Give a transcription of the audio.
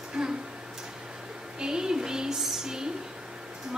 A, B, C.